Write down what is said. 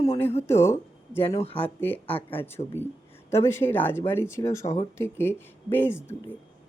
মনে হতো যেন হাতে আঁকা ছবি। তবে সেই রাজবাড়ি ছিল শহর থেকে বেশ দূরে।